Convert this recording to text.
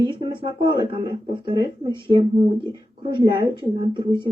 Різними смаколиками, повторив месьє Муді, кружляючи над друзями.